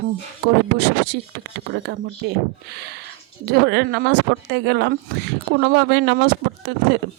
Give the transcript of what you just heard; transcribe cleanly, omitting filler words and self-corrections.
করে বসে বসে একটু একটু করে কামড় দিয়ে জোহরের নামাজ পড়তে গেলাম। কোনোভাবেই নামাজ পড়তে।